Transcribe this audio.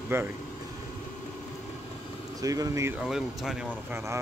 Very. So you're gonna need a little tiny amount of fan. I